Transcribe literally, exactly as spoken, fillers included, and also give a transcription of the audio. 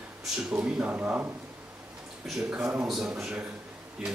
Przypomina nam, że karą za grzech jest.